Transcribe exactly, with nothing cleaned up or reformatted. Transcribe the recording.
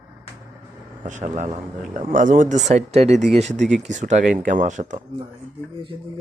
মাশাআল্লাহ, আলহামদুলিল্লাহ। মাঝে মধ্যে সাইড টাইড এদিকে সেদিকে কিছু টাকা ইনকাম আসে তো? না, এদিকে সেদিকে।